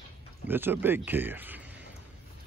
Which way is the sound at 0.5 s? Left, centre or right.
Centre.